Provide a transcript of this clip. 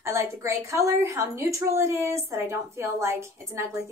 I like the gray color, how neutral it is, that I don't feel like it's an ugly